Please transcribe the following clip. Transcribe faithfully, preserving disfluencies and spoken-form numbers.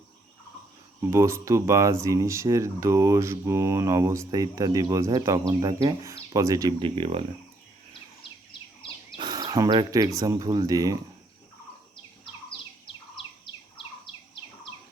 বস্তু বা জিনিসের দোষ, গুণ, অবস্থা ইত্যাদি বোঝায়, তখন তাকে পজিটিভ ডিগ্রি বলে। আমরা একটা এক্সাম্পল দিই।